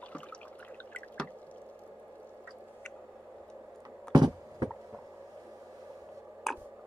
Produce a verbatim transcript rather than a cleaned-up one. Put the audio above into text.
(no speech)